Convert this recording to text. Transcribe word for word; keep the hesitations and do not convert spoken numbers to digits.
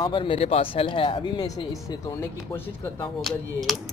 यहाँ पर मेरे पास सेल है, अभी मैं इसे इससे तोड़ने की कोशिश करता हूँ। अगर ये।